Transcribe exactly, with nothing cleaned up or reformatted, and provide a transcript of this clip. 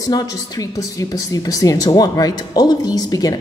It's not just three plus three plus three plus three and so on, right? All of these begin